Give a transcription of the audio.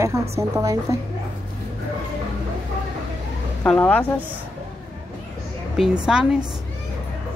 120. Calabazas, pinzanes.